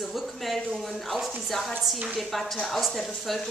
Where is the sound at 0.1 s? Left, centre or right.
Centre.